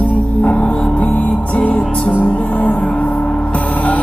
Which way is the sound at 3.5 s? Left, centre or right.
Left.